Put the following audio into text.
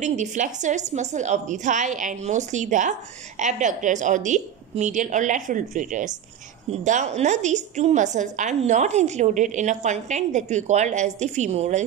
The flexors muscle of the thigh and mostly the abductors or the medial or lateral rotators. Now these two muscles are not included in a content that we call as the femoral.